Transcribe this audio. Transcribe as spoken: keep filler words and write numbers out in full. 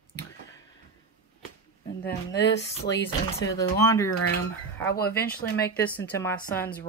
And then this leads into the laundry room. I will eventually make this into my son's